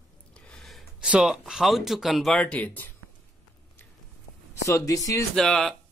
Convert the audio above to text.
So how to convert it? So this is the